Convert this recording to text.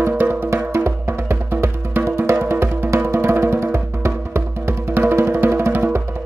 (no speech)